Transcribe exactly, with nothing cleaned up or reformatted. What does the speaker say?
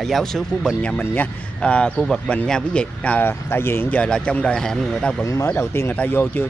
Giáo xứ Phú Bình nhà mình nha, à, khu vực mình nha quý vị. À, tại vì hiện giờ là trong đời hẻm người ta vẫn mới đầu tiên người ta vô chưa.